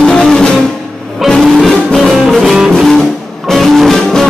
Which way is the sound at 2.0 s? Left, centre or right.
Centre.